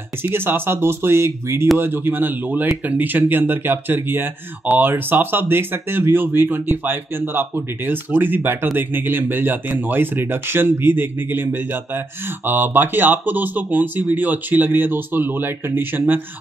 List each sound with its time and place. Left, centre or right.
0.2 s speech: right
1.8 s speech: right